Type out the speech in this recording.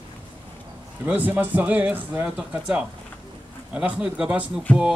אם היו עושים מה שצריך, זה היה יותר קצר. אנחנו התגבשנו פה.